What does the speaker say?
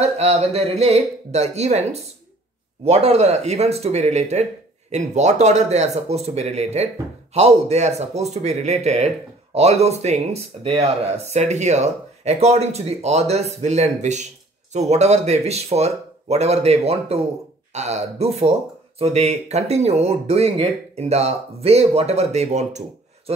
When they relate the events, what are the events to be related, in what order they are supposed to be related, how they are supposed to be related, all those things they are said here according to the author's will and wish. So whatever they wish for, whatever they want to do for, so they continue doing it in the way whatever they want to. So